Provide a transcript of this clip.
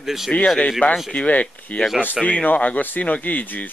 Del Via dei Banchi Vecchi, Agostino Chigi.